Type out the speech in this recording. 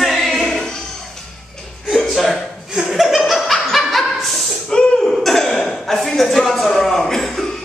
Sorry. I think the drums are wrong.